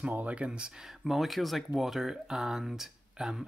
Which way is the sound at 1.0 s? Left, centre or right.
Centre.